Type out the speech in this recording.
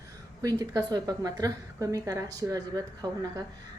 होईन तितका स्वयंपाक मात्र कमी करा, शिळ अजिबात खाऊ नका.